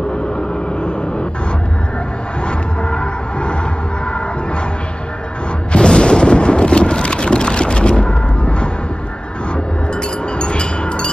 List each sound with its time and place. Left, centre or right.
0.7 s vehicle: left
2.4 s music: left
5.8 s boat: left
10.3 s a sound: left